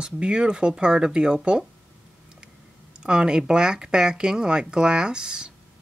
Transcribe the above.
Beautiful part of the opal on a black backing like glass.